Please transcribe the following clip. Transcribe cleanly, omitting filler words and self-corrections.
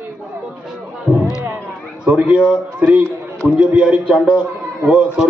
स्वर्गीय श्री कुंजबिहारी चांडक व.